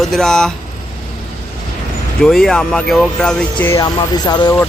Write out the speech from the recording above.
વડોદરા. જોઈએ આમાં કેવો ટ્રાફિક છે. આમાં બી સારો એવો.